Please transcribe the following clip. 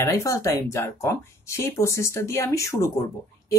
Arrival time যার কম, সেই প্রসেসটা দিয়ে আমি শুরু করব।